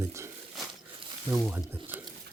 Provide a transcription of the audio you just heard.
넘어왔는지.